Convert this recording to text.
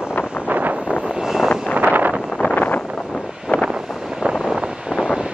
(no speech)